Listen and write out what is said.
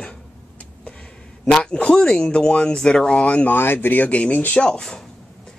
Not including the ones that are on my video gaming shelf.